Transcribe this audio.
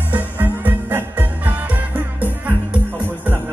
ขอบคุณสำหรับ